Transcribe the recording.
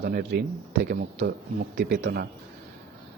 ঋণ থেকে মুক্তি পেত না।